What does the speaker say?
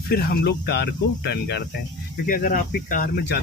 फिर हम लोग कार को टर्न करते हैं, क्योंकि अगर आपकी कार में ज़्यादा।